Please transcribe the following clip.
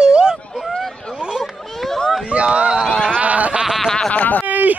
Ja!